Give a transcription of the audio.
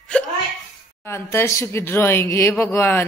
तर्शु की ड्राइंग, हे भगवान।